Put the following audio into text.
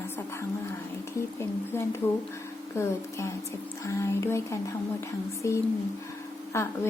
สัตว์ทั้งหลายที่เป็นเพื่อนทุกข์ เกิดแก่เจ็บตายด้วยกันทั้งหมดทั้งสิ้น